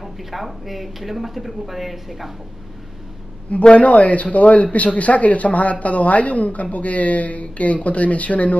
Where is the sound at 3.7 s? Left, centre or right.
Left.